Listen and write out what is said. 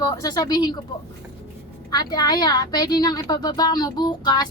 Po, sasabihin ko po, Ate Aya, pwede nang ipababa mo bukas.